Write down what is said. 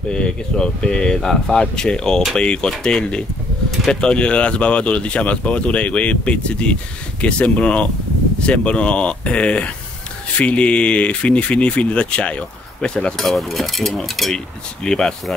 Per, che so, per la facce o per i coltelli, per togliere la sbavatura, diciamo la sbavatura è quei pezzi che sembrano fili fini fini fini d'acciaio. Questa è la sbavatura, che uno poi gli passa.